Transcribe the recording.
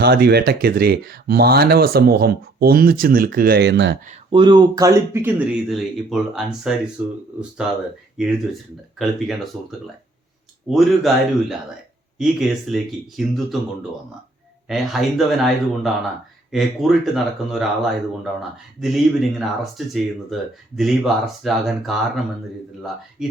ജിഹാദി വേട്ടയ്ക്കെതിരെ മാനവ സമൂഹം ഒന്നിച്ചു നിൽക്കുക എന്ന് ഒരു കളിപ്പിക്കുന്ന രീതിയിൽ ഇപ്പോൾ അൻസാരി ഉസ്താദ് എഴുതി വെച്ചിട്ടുണ്ട്. കളിപ്പിക്കേണ്ട സുഹൃത്തുക്കളെ, ഒരു കാര്യവുമില്ലാതെ ഈ കേസിലേക്ക് ഹിന്ദുത്വം കൊണ്ടുവന്ന് ഹൈന്ദവനായതുകൊണ്ടാണ്, കുറിട്ട് നടക്കുന്ന ഒരാളായതുകൊണ്ടാണ് ദിലീപിനെ ഇങ്ങനെ അറസ്റ്റ് ചെയ്യുന്നത്, ദിലീപ് അറസ്റ്റിലാകാൻ കാരണമെന്ന രീതിയിലുള്ള ഈ